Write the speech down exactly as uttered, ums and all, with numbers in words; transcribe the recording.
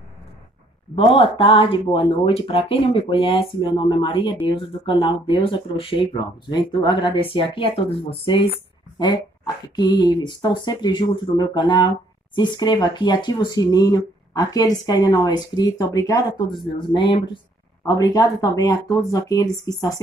Boa tarde, boa noite. Para quem não me conhece, meu nome é Maria Deusa, do canal Deusa Crochê e Vlogs. Venho agradecer aqui a todos vocês, é, que estão sempre juntos no meu canal. Se inscreva aqui, ativa o sininho. Aqueles que ainda não é inscrito, obrigado a todos os meus membros. Obrigado também a todos aqueles que estão